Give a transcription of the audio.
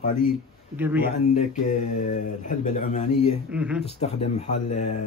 قليل. جميل. وعندك الحلبة العمانية تستخدم حال.